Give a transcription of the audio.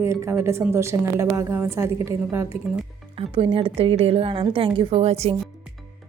പേർക്ക് അവരുടെ സന്തോഷങ്ങളുടെ ഭാഗമാവാൻ സാധിക്കട്ടെ എന്ന് പ്രാർത്ഥിക്കുന്നു. അപ്പോൾ ഇനി അടുത്ത വീഡിയോയിൽ കാണാം. Thank you for watching.